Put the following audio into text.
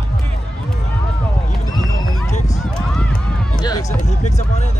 Even if you know when he kicks, and he picks up on it.